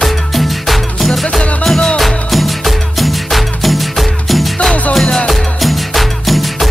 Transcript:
Con su cerveza en la mano. Todos a bailar.